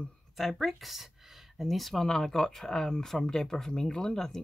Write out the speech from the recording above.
Fabrics, and this one I got from Deborah from England. I think.